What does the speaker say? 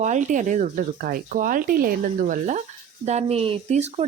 Quality అనేది ఉండదు. కాయ క్వాలిటీ లేనందువల్ల దాన్ని తీసుకో.